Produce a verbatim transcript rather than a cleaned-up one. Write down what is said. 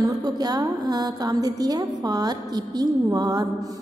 जानवर को क्या आ, काम देती है? For keeping warm.